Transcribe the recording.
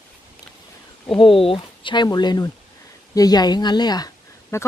โอ้โห ใช่หมดเลยนุ่น ใหญ่ๆทั้งนั้นเลยอะแล้วก็